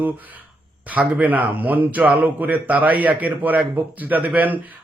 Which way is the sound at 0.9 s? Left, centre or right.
Right.